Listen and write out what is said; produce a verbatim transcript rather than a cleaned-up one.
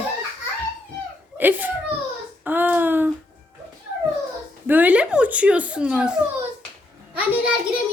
Ef. Aa. Böyle mi uçuyorsunuz? Anneler giremiyor.